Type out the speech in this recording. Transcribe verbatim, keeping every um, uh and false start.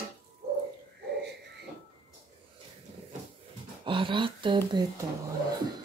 Arată beton.